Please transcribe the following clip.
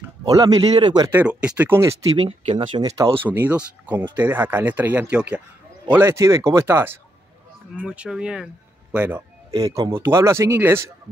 Hola, mi líder huertero. Estoy con Steven, que él nació en Estados Unidos, con ustedes acá en la Estrella Antioquia. Hola, Steven, ¿cómo estás? Mucho bien. Bueno, como tú hablas en inglés,